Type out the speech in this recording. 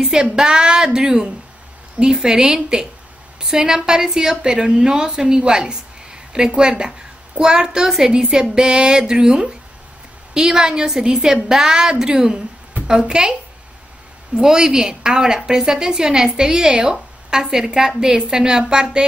Dice bathroom. Diferente. Suenan parecido, pero no son iguales. Recuerda, cuarto se dice bedroom y baño se dice bathroom. ¿Ok? Muy bien. Ahora, presta atención a este video acerca de esta nueva parte.